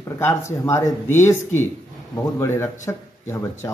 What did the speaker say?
प्रकार से हमारे देश के बहुत बड़े रक्षक यह बच्चा।